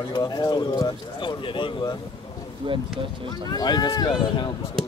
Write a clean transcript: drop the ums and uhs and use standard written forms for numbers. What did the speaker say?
Oliver. Forstår du er? Forstår du, du er? Du er den største. Ej, hvad sker der? Han er på.